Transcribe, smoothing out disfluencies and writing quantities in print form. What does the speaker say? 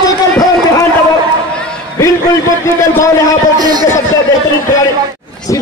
बिल्कुल technical foul यहाँ पर टीम के सबसे बेहतरीन खिलाड़ी।